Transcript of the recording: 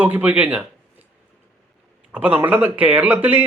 നോക്കിപ്പോയി കഴിഞ്ഞാൽ. അപ്പൊ നമ്മുടെ കേരളത്തിൽ